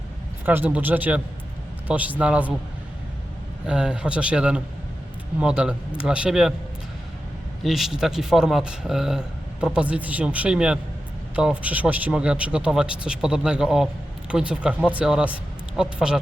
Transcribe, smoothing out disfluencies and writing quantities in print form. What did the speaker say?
W każdym budżecie ktoś znalazł chociaż jeden model dla siebie. Jeśli taki format propozycji się przyjmie, to w przyszłości mogę przygotować coś podobnego o końcówkach mocy oraz odtwarzaczach.